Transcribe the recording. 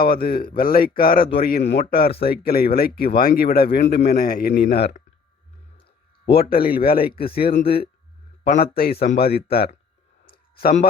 வெள்ளைக்கார துரையின் மோட்டார் சைக்கிளை விலைக்கு வாங்கிவிட வேண்டுமென எண்ணினார். ஓட்டலில் வேலைக்கு சேர்ந்து பணத்தை சம்பாதித்தார்.